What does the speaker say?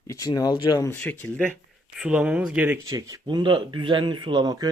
İçine alacağımız şekilde sulamamız gerekecek. Bunda düzenli sulamak.